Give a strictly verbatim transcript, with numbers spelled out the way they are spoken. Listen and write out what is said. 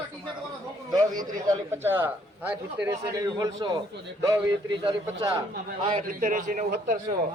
દસ, વીસ, ત્રીસ, ચાલીસ, પચાસ, સાઠ, સિત્તેર, એસી, નેવું, સોળસો. દસ, વીસ, ત્રીસ, ચાલીસ, પચાસ, સાઠ, સિત્તેર, એસી, નેવું, સત્તરસો.